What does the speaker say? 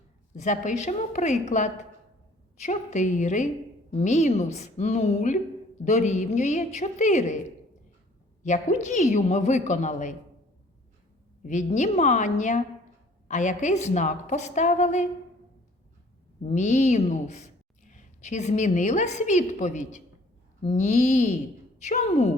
Запишемо приклад. 4 мінус 0 дорівнює 4. Яку дію ми виконали? Віднімання. А який знак поставили? Мінус. Чи змінилась відповідь? Ні. Чому?